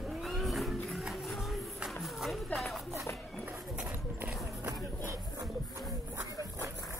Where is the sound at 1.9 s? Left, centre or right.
Centre.